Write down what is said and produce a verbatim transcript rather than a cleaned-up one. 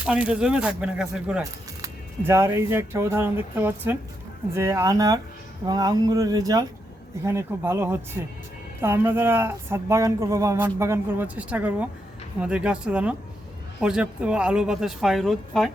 পানিটা জমে থাকবে না গাছের গোড়ায়। যার এই যে একটা উদাহরণ দেখতে পাচ্ছেন যে আনার এবং আঙ্গুরের রেজাল্ট এখানে খুব ভালো হচ্ছে। তো আমরা যারা ছাদ বাগান করবো বা মাঠ বাগান করবো, চেষ্টা করব আমাদের গাছটা যেন পর্যাপ্ত আলো বাতাস পায়, রোদ পায়।